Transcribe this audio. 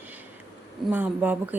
మా బాబుకి.